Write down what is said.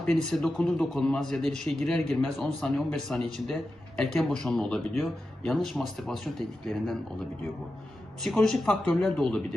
Penise dokunur dokunmaz ya da ilişkiye girer girmez 10 saniye 15 saniye içinde erken boşalma olabiliyor. Yanlış mastürbasyon tekniklerinden olabiliyor bu. Psikolojik faktörler de olabilir.